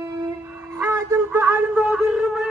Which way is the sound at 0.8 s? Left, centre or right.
Centre.